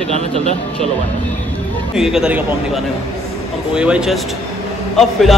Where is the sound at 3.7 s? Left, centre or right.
Centre.